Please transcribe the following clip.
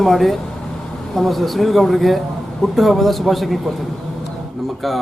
ಮಾಡಿ ನಮ್ಮ ಸುನೀಲ್ ಗೌಡರಿಗೆ ಹುಟ್ಟುಹಬ್ಬದ ಶುಭಾಶಯಗಳು ಕೊಡ್ತೀವಿ. ನಮ್ಮ.